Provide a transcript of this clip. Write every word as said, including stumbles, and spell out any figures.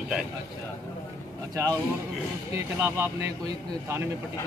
है। अच्छा अच्छा, और उसके खिलाफ आपने कोई थाने में पिटीशन?